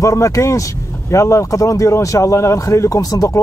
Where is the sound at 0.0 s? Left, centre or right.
Left.